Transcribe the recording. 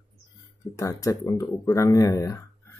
Kita cek untuk ukurannya ya.